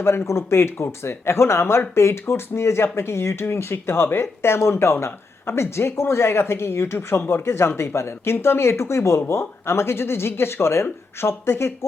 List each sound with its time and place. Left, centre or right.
0.3 s speech: left